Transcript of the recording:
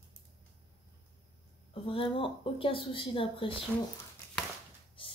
Vraiment aucun souci d'impression.